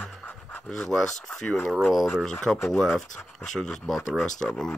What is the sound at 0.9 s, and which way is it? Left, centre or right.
Speech, centre.